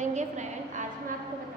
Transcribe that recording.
Friend, आज मैं आपको बता।